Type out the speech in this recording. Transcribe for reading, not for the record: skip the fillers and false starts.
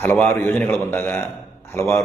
ಹಲವಾರು ಯೋಜನೆಗಳು ಬಂದಾಗ, ಹಲವಾರು.